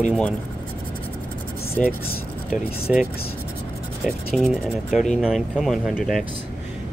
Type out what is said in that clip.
41, 6, 36, 15, and a 39. Come on, 100x.